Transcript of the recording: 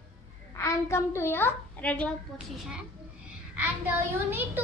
And come to your regular position. And you need to